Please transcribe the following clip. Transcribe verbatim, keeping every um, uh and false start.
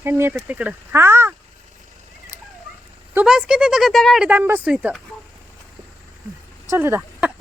ह्यांनी येतात तिकडं. हा, तू बस किती तिथं त्या गाडीत, आम्ही बसतो इथं. चल दादा.